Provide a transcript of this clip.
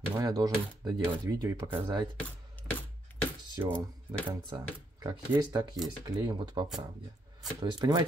Но я должен доделать видео и показать все до конца. Как есть, так есть. Клеим вот по правде. То есть, понимаете,